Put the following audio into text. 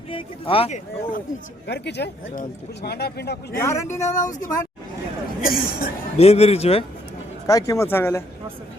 हा. घर की है, कुछ भांडा पिंडा कुछ गारंटी नाही ना उसकी. बेंद्रीची होय. काय किंमत सांगायला?